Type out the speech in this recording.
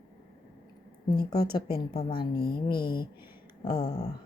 นี่ก็จะเป็นประมาณนี้มี